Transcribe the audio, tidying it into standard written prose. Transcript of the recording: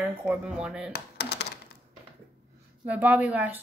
Corbin won it. But Bobby Lashley.